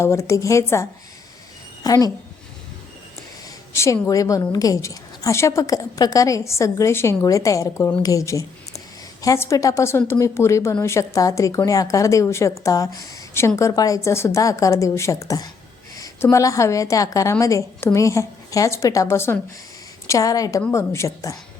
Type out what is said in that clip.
वरती घ्यायचा आणि शेंगोळे बनवून घ्यायचे. अशा प्रकारे सगळे शेंगोळे तयार करून घ्यायचे. ह्याच पिठापासून तुम्ही पुरी बनवू शकता, त्रिकोणी आकार देऊ शकता, शंकरपाळीचा सुद्धा आकार देऊ शकता. तुम्हाला हव्या त्या आकारामध्ये तुम्ही ह्याच पिठापासून 4 आयटम बनवू शकता.